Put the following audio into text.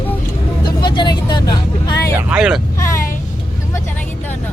ತುಂಬಾ ಚೆನ್ನಾಗಿತ್ತು ಅನ್ನೋ. ಹಾಯ್. ಹಾಯ್ ಹೇಳು. ಹಾಯ್, ತುಂಬಾ ಚೆನ್ನಾಗಿತ್ತು ಅನ್ನೋ.